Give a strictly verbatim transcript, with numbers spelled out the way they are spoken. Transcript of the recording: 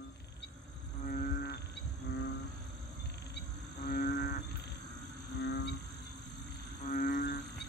(no speech)